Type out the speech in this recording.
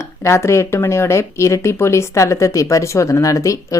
രാത്രി 8 മണിയോടെ ഇരിട്ടി പോലീസ് സ്ഥലത്തെത്തി പരിശോധന നടത്തി.